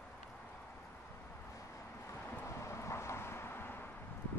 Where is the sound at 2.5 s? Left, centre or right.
Left.